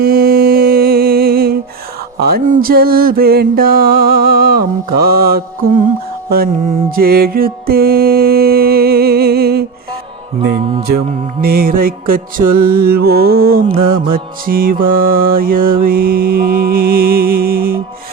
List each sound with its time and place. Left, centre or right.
0.0 s music: right
2.1 s mantra: right
6.9 s music: right
10.8 s mantra: right
13.7 s music: right
14.1 s mantra: right